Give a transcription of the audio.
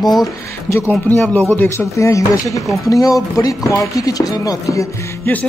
जो कंपनी आप लोगों देख सकते हैं, यूएसए की कंपनी है और बड़ी क्वालिटी की चीज़ें बनाती है। ये।